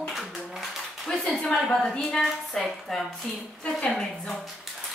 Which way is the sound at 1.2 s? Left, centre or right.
Centre.